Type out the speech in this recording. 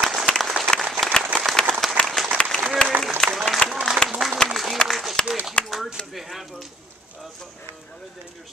Mary, John, I'm wondering if you'd like to say a few words on behalf of Melinda and yourself.